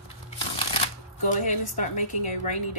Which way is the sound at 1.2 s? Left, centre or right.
Centre.